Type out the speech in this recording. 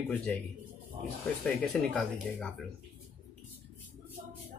घुस जाएगी। इसको इस तरीके से निकाल दीजिएगा आप लोग।